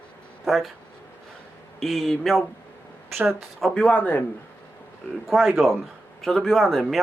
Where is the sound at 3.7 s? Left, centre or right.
Centre.